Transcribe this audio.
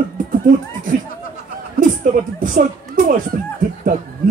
Mikrofon gekriegt. Mussten aber die bescheuerte Nummer spielen.